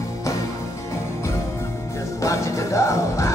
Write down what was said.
Just watching you go.